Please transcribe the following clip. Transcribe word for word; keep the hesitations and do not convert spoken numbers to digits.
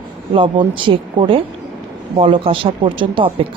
লবণ চেক করে বলক আসা পর্যন্ত অপেক্ষা।